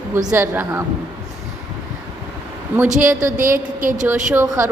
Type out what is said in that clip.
गुज़र रहा हूँ। मुझे तो देख के जोशो।